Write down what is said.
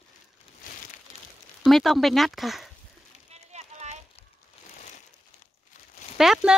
ไม่ต้องไปงัดค่ะ แป๊บนึง